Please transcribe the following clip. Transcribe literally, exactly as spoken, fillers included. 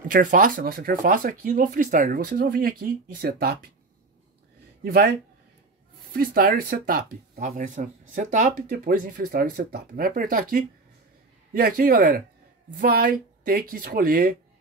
Interface, nossa interface aqui no Freestyler. Vocês vão vir aqui em Setup e vai Freestyler Setup, tá? Vai em Setup, depois em Freestyler Setup. Vai apertar aqui e aqui, galera, vai ter que escolher.